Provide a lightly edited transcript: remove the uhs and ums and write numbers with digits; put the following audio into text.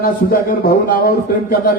सुधाकर भाऊ नावावर प्रेम करणारे.